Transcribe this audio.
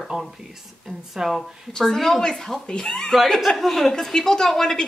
Own peace. And so for Which isn't you, always healthy, right? Because people don't want to be